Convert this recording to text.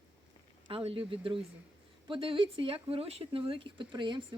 Але, любі друзі, подивіться, як вирощують на великих підприємствах.